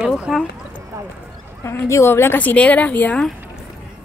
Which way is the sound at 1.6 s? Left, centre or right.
Left.